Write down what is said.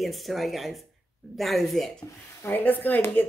Tonight, guys. That is it. All right, let's go ahead and get